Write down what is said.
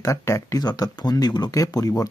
তার ট্যাকটিক্স অর্থাৎ ফন্দিগুলোকে পরিবর্তন।